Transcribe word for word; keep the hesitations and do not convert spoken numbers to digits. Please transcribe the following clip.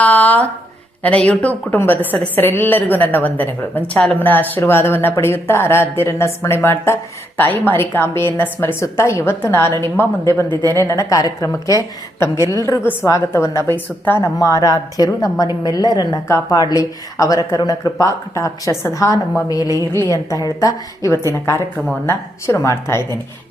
ನನ್ನ ಯೂಟ್ಯೂಬ್ ಕುಟುಂಬದ ಸದಸ್ಯರೆಲ್ಲರಿಗೂ ನನ್ನ ವಂದನೆಗಳು. ಮಂಚಾಲಮ್ಮನ ಆಶೀರ್ವಾದವನ್ನು ಪಡೆಯುತ್ತಾ, ಆರಾಧ್ಯರನ್ನ ಸ್ಮರಣೆ ಮಾಡ್ತಾ, ತಾಯಿ ಮಾರಿಕಾಂಬೆಯನ್ನ ಸ್ಮರಿಸುತ್ತಾ ಇವತ್ತು ನಾನು ನಿಮ್ಮ ಮುಂದೆ ಬಂದಿದ್ದೇನೆ. ನನ್ನ ಕಾರ್ಯಕ್ರಮಕ್ಕೆ ತಮಗೆಲ್ಲರಿಗೂ ಸ್ವಾಗತವನ್ನು ಬಯಸುತ್ತಾ, ನಮ್ಮ ಆರಾಧ್ಯರು ನಮ್ಮ ನಿಮ್ಮೆಲ್ಲರನ್ನ ಕಾಪಾಡಲಿ, ಅವರ ಕರುಣ ಕೃಪಾ ಕಟಾಕ್ಷ ಸದಾ ನಮ್ಮ ಮೇಲೆ ಇರಲಿ ಅಂತ ಹೇಳ್ತಾ ಇವತ್ತಿನ ಕಾರ್ಯಕ್ರಮವನ್ನು ಶುರು ಮಾಡ್ತಾ ಇದ್ದೇನೆ.